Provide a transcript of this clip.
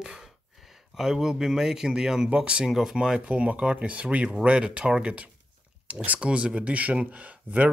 I will be making the unboxing of my Paul McCartney 3 Red Target exclusive edition. Very